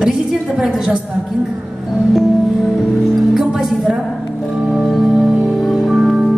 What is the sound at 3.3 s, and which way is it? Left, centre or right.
Speech, centre.